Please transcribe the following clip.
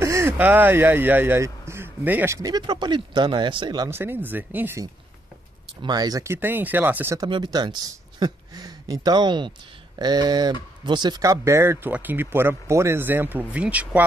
Ai, ai, ai, ai. Acho que nem metropolitana é, sei lá, não sei nem dizer. Enfim. Mas aqui tem, sei lá, 60 mil habitantes. Então, você ficar aberto aqui em Ibiporã, por exemplo, 24